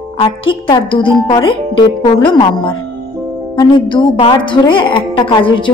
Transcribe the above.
আর ঠিক তার দুদিন পরে ডেট পড়লো মাম্মার। মানে দুবার ধরে একটা কাজের জন্য।